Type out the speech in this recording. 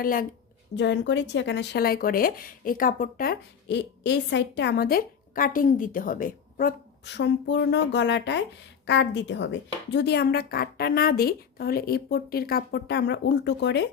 Join করেছি এখানে সেলাই করে এই কাপড়টা এই সাইডটা আমাদের কাটিং দিতে হবে, সম্পূর্ণ গলাটায় কাট দিতে হবে। যদি আমরা কাটটা না দিই তাহলে এই পট্টির কাপড়টা আমরা উল্টো করে।